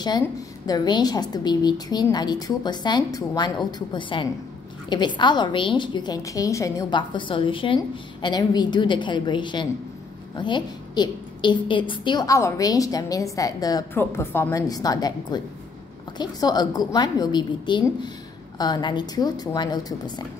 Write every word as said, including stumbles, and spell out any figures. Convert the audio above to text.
The range has to be between ninety-two percent to one oh two percent. If it's out of range, you can change a new buffer solution and then redo the calibration. Okay, if, if it's still out of range, that means that the probe performance is not that good. Okay, so a good one will be between, uh, ninety-two to one oh two percent.